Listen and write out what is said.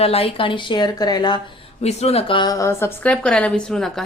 Like आणि share करायला विसरू नका, सबस्क्राईब करायला विसरू नका.